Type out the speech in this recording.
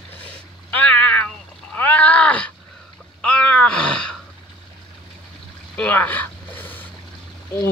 อ้าว อ้าว อ้าว ว้า โอ้